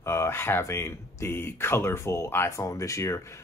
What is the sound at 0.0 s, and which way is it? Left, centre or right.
Speech, left.